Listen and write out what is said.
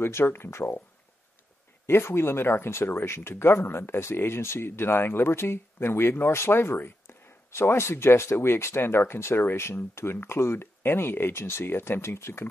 Exert control. If we limit our consideration to government as the agency denying liberty, then we ignore slavery. So I suggest that we extend our consideration to include any agency attempting to